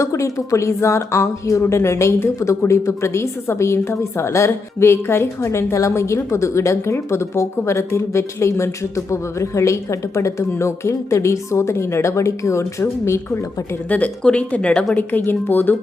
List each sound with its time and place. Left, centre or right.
0.0 s speech: left
13.9 s speech: centre
14.9 s speech: left